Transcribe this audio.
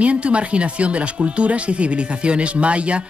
Y marginación de las culturas y civilizaciones maya,